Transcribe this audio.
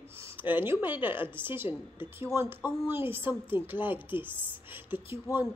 And you made a decision that you want only something like this, that you want.